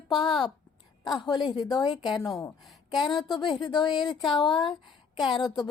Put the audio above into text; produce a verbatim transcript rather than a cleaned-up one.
পাপ, তাহলে হৃদয়ে কেন? কেন তবে হৃদয়ের চাওয়া? কেন তবে?